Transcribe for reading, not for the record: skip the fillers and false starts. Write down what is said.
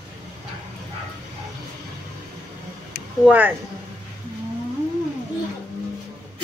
1.